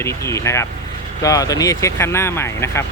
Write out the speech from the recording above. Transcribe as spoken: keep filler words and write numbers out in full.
ดี ที นะครับ ก็ตัวนี้เช็คคันหน้าใหม่นะครับ